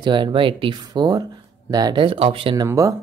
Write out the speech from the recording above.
Divided by 84, that is option number